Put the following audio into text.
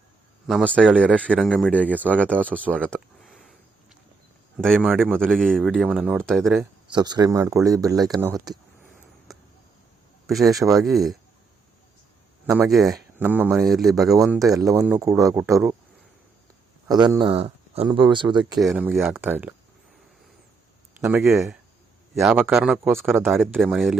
ನಮಸ್ತೆ ಗೆಳೆಯರೇ, ಶ್ರೀರಂಗ ಮೀಡಿಯಾಗೆ ಸ್ವಾಗತ ಸುಸ್ವಾಗತ. ದಯಮಾಡಿ ಮೊದಲಿಗೆ ಈ ವಿಡಿಯೋವನ್ನು ನೋಡ್ತಾ ಇದ್ದರೆ ಸಬ್ಸ್ಕ್ರೈಬ್ ಮಾಡ್ಕೊಳ್ಳಿ, ಬೆಲ್ಲೈಕನ್ನು ಒತ್ತಿ. ವಿಶೇಷವಾಗಿ ನಮಗೆ ನಮ್ಮ ಮನೆಯಲ್ಲಿ ಭಗವಂತ ಎಲ್ಲವನ್ನೂ ಕೂಡ ಕೊಟ್ಟರು ಅದನ್ನು ಅನುಭವಿಸುವುದಕ್ಕೆ ನಮಗೆ ಆಗ್ತಾ ಇಲ್ಲ. ನಮಗೆ ಯಾವ ಕಾರಣಕ್ಕೋಸ್ಕರ ದಾರಿದ್ರ್ಯ ಮನೆಯಲ್ಲಿ.